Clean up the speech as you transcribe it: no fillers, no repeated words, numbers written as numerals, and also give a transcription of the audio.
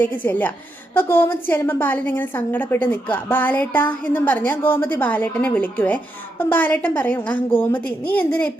ചെല്ലുക. അപ്പോൾ ഗോമതി ചെല്ലുമ്പം ബാലൻ ഇങ്ങനെ സങ്കടപ്പെട്ട് നിൽക്കുക. ബാലേട്ടാ എന്നും പറഞ്ഞാൽ ഗോമതി ബാലേട്ടനെ വിളിക്കുവേ. അപ്പം ബാലേട്ടൻ പറയും, ആ ഗോമതി നീ എന്തിനാ?